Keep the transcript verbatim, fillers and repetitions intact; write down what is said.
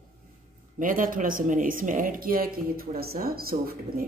मैदा थोड़ा सा मैंने इसमें ऐड किया है कि ये थोड़ा सा सॉफ्ट बने।